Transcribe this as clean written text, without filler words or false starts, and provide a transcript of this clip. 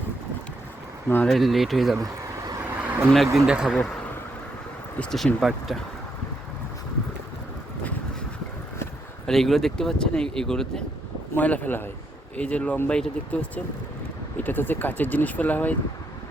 নাহলে লেট হয়ে যাবে। অন্য একদিন দেখাবো স্টেশন পার্কটা। আর এইগুলো দেখতে পাচ্ছেন, এগুলোতে ময়লা ফেলা হয়। এই যে লম্বা এটা দেখতে পাচ্ছেন, এটাতে হচ্ছে কাচের জিনিস ফেলা হয়।